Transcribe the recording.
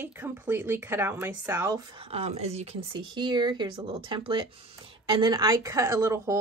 Completely cut out myself, as you can see here. Here's a little template. And then I cut a little hole.